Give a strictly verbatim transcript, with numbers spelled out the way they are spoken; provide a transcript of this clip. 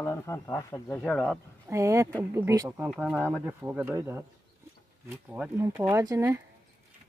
Lá no Fantástico, tá exagerado. É, o bicho. Tô cantando a arma de fogo, é doidado. Não pode. Não pode, né?